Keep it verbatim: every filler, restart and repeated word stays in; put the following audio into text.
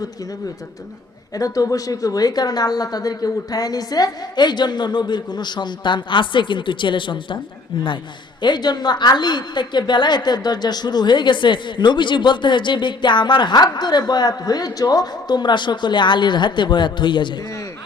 কি নবী হইত না? এটা তো অবশ্যই করবো। এই কারণে আল্লাহ তাদেরকে উঠায় নিছে। এই জন্য নবীর কোনো সন্তান আছে কিন্তু ছেলে সন্তান নাই। এই জন্য আলী থেকে বেলায়েতের দরজা শুরু হয়ে গেছে। নবীজি বলতেছে, যে ব্যক্তি আমার হাত ধরে বয়াত হয়েছ, তোমরা সকলে আলীর হাতে বয়াত হইয়া যায়।